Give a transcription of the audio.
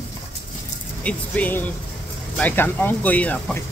It's been like an ongoing appointment.